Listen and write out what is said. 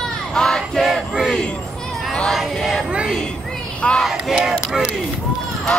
I can't breathe. I can't breathe. I can't breathe.